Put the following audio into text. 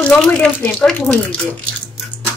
लो medium flame पर भून लीजिए।